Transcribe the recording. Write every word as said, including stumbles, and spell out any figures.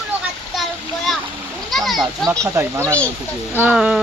갔다 올 거야. 딱 나지막하다 이만하면 그지. 어.